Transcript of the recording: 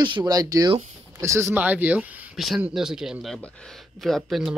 Usually what I do, this is my view. Pretend there's a game there, but if I bring the